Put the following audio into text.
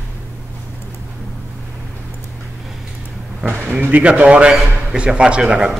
Un indicatore che sia facile da calcolare.